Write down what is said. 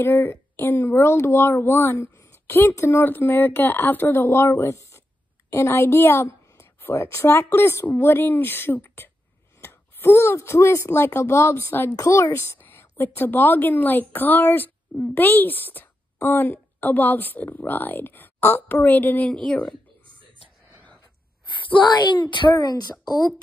In World War I, came to North America after the war with an idea for a trackless wooden chute, full of twists like a bobsled course, with toboggan-like cars based on a bobsled ride, operated in Europe. Flying turns open.